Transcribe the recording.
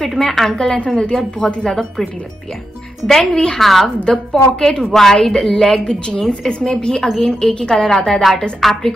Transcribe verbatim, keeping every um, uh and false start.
Fit में ankle length में मिलती है और बहुत ही ज्यादा प्रिटी लगती है। Then we have the pocket wide leg jeans. इसमें भी अगेन एक ही कलर आता है, that is.